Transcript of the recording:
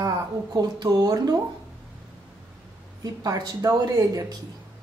O contorno e parte da orelha aqui.